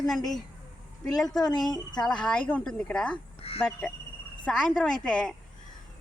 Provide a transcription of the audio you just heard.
ఉందండి పిల్లలతోని చాలా హాయిగా ఉంటుంది ఇక్కడ. బట్ సాయంత్రం అయితే.